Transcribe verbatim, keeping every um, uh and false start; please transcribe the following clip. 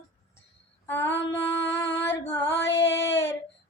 আমার ভাইয়ের।